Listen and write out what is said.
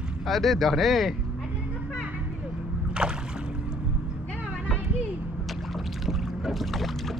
Ada dah ni. Ada depan nanti tu. Jangan awak naik lagi.